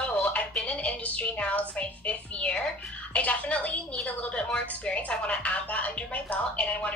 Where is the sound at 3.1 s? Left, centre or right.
Left.